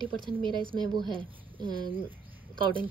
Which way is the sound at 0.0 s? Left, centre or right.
Right.